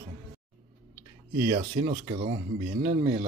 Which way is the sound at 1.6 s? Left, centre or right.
Right.